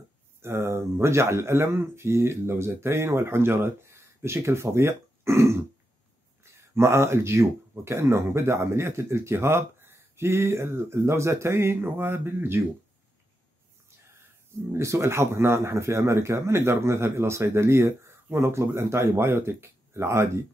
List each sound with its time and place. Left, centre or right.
0.4 s speech: right
14.7 s speech: right